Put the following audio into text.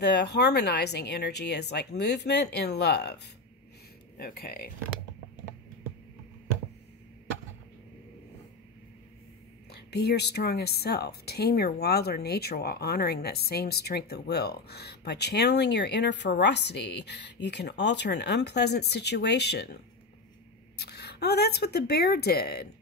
The harmonizing energy is like movement and love. Okay. Be your strongest self. Tame your wilder nature while honoring that same strength of will. By channeling your inner ferocity, you can alter an unpleasant situation. Oh, that's what the bear did.